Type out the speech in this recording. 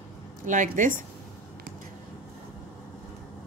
Like this.